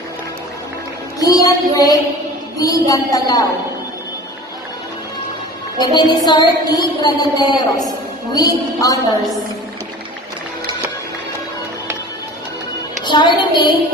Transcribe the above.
Kian Drake V. Gantalao. Ebenezer T. Granaderos with honors. Charlemagne.